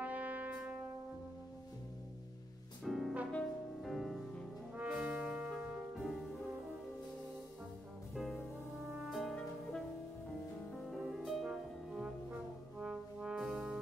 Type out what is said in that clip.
(no speech)